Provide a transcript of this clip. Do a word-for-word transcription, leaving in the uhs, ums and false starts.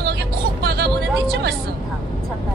콕 박아보낸 데 좀 맛있어.